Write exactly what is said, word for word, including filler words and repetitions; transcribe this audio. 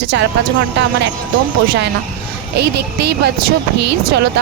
চার পাঁচ ঘন্টা আমার একদম পোষায় না। এই দেখতেই পাচ্ছ ভিড়। চলো।